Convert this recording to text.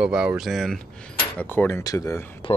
12 hours in, according to the